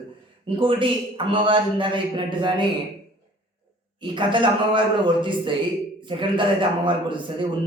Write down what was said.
ఇంకొకటి అమ్మవారు ఇందాక చెప్పినట్టుగానే ఈ కథలు అమ్మవారు కూడా వర్తిస్తాయి. సెకండ్ కథ అయితే అమ్మవారికి వర్తిస్తుంది.